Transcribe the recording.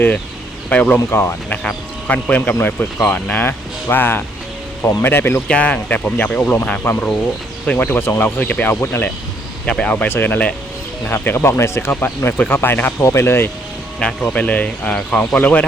ไปอบรมก่อนนะครับ confirm กับหน่วยฝึกก่อนนะ ว่า ผมไม่ได้เป็นลูกจ้าง แต่ผมอยากไปอบรมหาความรู้ ซึ่งวัตถุประสงค์เราคือจะไปเอาวุธนั่นแหละ อยากไปเอาใบ cert นั่นแหละนะครับแต่ก็บอกหน่วยฝึกเข้าไปหน่วยฝึกเข้าไปนะครับ โทรไปเลยนะโทรไปเลยของ follower.